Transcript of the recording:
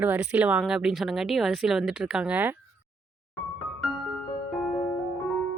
வரிசையில் வாங்க அப்படின்னு சொன்னங்காட்டி வரிசையில் வந்துட்டு இருக்காங்க.